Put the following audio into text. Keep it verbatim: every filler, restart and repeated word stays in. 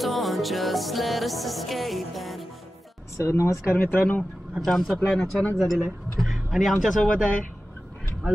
On, just let us escape and So नमस्कार मित्रांनो, आता आमचा प्लॅन अचानक झालेला आहे आणि आमच्यासोबत आहे.